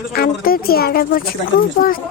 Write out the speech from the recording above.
আমি তো চেয়ারে বসে খুব।